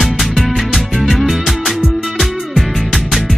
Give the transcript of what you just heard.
(no speech)